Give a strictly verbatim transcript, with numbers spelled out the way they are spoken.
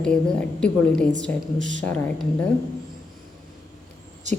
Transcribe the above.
ചെയ്ത് അടിപൊളി ടേസ്റ്റായിട്ടുണ്ട്, ഉഷാറായിട്ടുണ്ട്.